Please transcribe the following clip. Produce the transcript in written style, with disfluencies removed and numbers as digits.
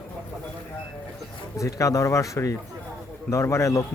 ঝিটকা দরবার শরীফ দরবারে লোক।